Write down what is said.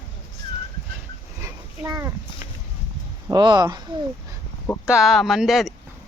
ఓ కుక్క మండేది.